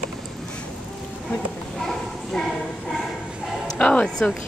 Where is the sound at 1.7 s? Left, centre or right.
Centre.